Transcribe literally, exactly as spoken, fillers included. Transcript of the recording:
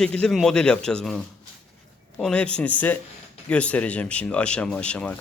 Şekilde bir model yapacağız bunu. Onu hepsini size göstereceğim şimdi aşama aşama.